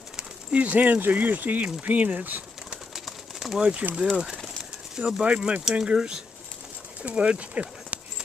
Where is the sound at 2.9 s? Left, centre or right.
Centre.